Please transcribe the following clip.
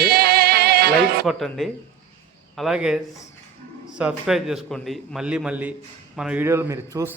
Like కొట్టండి, అలాగే subscribe చేసుకోండి. మళ్ళీ మళ్ళీ మన వీడియోలు మీరు చూస్తూ.